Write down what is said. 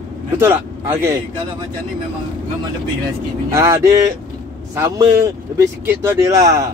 Betul tak? Okey. Kalau macam ni memang lebih lah sikit minyak. Dia sama lebih sikit tu adalah.